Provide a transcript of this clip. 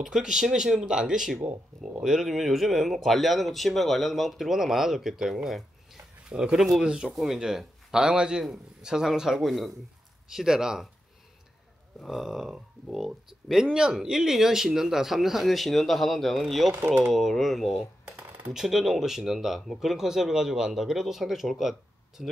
그렇게 신으시는 분도 안 계시고, 뭐 예를 들면 요즘에 뭐 관리하는 것도 신발 관리하는 방법들이 워낙 많아졌기 때문에 그런 부분에서 조금 이제 다양해진 세상을 살고 있는 시대라 뭐 몇 년, 1, 2년 신는다, 3년, 4년 신는다 하는 데는 이어포로를 뭐 우천 전용으로 신는다, 뭐 그런 컨셉을 가지고 간다, 그래도 상당히 좋을 것 같은.